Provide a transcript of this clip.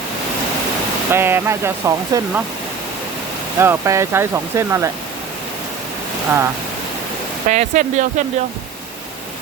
แปน่าจะสองเส้นเนาะ เออ แปใช้สองเส้นนั่นแหละ แปเส้นเดียวเส้นเดียว